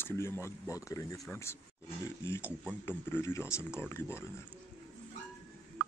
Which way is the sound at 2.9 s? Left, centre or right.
Centre.